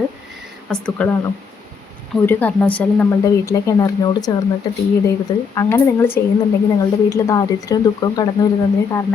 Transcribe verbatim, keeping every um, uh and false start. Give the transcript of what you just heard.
വസ്തുക്കളാണ്. ഒരു കാരണവശാലും നമ്മളുടെ വീട്ടിലെ കിണറിനോട് ചേർന്നിട്ട് തീയിടരുത്. അങ്ങനെ നിങ്ങൾ ചെയ്യുന്നുണ്ടെങ്കിൽ നിങ്ങളുടെ വീട്ടിൽ ദാരിദ്ര്യവും ദുഃഖവും കടന്നു വരുന്നതിന് കാരണം.